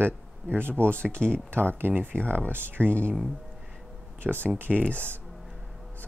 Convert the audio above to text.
That you're supposed to keep talking if you have a stream, just in case.